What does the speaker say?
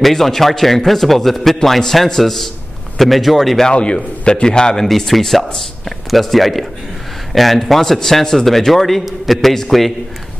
Based on chart sharing principles, that bitline senses the majority value that you have in these three cells. Right? That's the idea. And once it senses the majority, it basically